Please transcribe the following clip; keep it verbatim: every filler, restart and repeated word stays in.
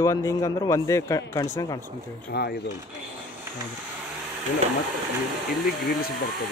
ಒಂದು ಹಿಂಗಂದ್ರೆ ಒಂದೇ ಕಣ್ಸ್ನಾಗ ಕಾಣಿಸ್ಕೊಂತೀವಿ. ಹಾಂ, ಇದೊಂದು. ಹೌದು. ಇಲ್ಲ, ಮತ್ತು ಇಲ್ಲಿ ಗ್ರಿಲ್ಸ್ ಬರ್ತದೆ.